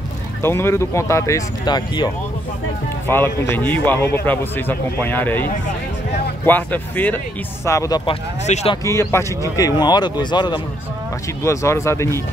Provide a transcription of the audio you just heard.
Então o número do contato é esse que tá aqui, ó. Fala com o Deni, o arroba para vocês acompanharem aí. Quarta-feira e sábado, vocês estão aqui a partir de quê? 1 hora, 2 horas da manhã? A partir de 2 horas a Deni.